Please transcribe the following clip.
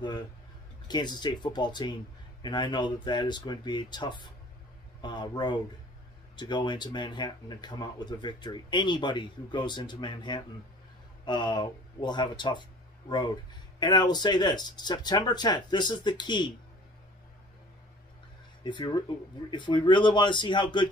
The Kansas State football team, and I know that that is going to be a tough road to go into Manhattan and come out with a victory. Anybody who goes into Manhattan will have a tough road. And I will say this, September 10th, this is the key. If we really want to see how good